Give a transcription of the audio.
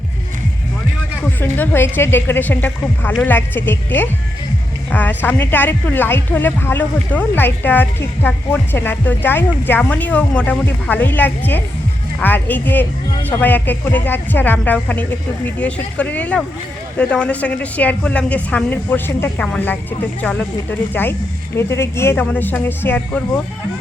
খুব সুন্দর হয়েছে ডেকোরেশনটা, খুব ভালো লাগছে দেখতে। সামনেটা আর একটু লাইট হলে ভালো হতো, লাইটটা ঠিকঠাক পড়ছে না। তো যাই হোক, যেমনই হোক মোটামুটি ভালোই লাগছে। আর এই যে সবাই এক এক করে যাচ্ছে, আর আমরা ওখানে একটু ভিডিও শ্যুট করে নিলাম। তো তোমাদের সঙ্গে একটু শেয়ার করলাম যে সামনের পোর্শনটা কেমন লাগছে। তো চলো ভেতরে যাই, ভেতরে গিয়ে তোমাদের সঙ্গে শেয়ার করব।